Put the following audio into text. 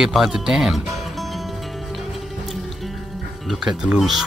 By the dam. Look at the little